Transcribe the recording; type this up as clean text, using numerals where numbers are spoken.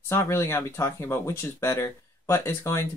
It's not really going to be talking about which is better, but it's going to